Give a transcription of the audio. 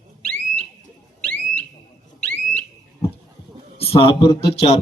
6 विरुद्ध 4.